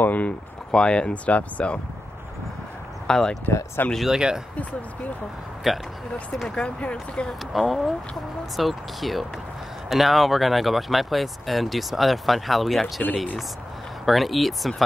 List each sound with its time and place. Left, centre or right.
0.0 s speech: left
0.7 s speech: centre
3.1 s speech: centre
3.8 s speech: left
4.1 s speech: centre
5.7 s speech: centre
6.5 s speech: left
7.2 s speech: centre
14.0 s speech: centre